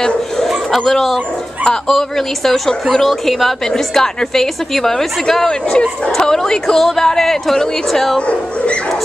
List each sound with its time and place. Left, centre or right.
0.0 s bow-wow: centre
0.7 s a woman's voice: centre